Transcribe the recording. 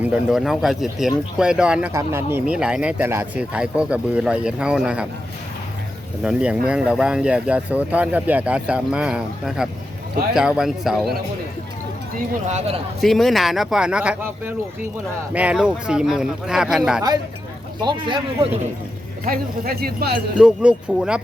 โดนๆเฮาก็สิเห็นควายดอนนะครับนัดนี้มีหลายในตลาดซื้อขายโคกระบือร้อยเอ็ดเฮานะครับ ถนนเลี่ยงเมืองระหว่างแยกยโสธรกับแยกอาสามานะครับ ทุกเช้าวันเสาร์ 45,000กันนะ 45,000เนาะพ่อเนาะครับ ครับแม่ลูก45,000 แม่ลูก45,000 บาท 200,000มันคนตัวนี้ไทยไทยชีดมา ลูกผูนะ